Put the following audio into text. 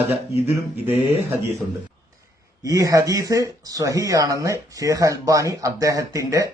ഇതിലും ഇതേ ഹദീസുണ്ട്. ഈ ഹദീസ് സ്വഹീയാണെന്ന് ഷെയ്ഖ് അൽബാനി അദ്ദേഹത്തിന്റെ